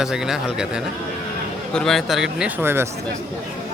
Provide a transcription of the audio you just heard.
বেচা কিনা হালকা, তাই না? কোরবানির টার্গেট নিয়ে সবাই ব্যস্ত।